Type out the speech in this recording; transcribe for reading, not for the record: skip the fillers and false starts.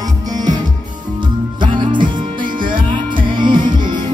Trying to take some things that I can't get.